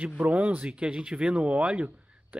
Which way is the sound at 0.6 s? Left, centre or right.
Right.